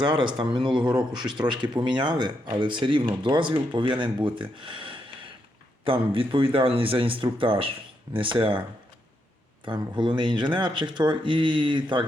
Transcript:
Зараз там минулого року щось трошки поміняли, але все рівно дозвіл повинен бути. Там відповідальність за інструктаж несе там головний інженер чи хто, і так.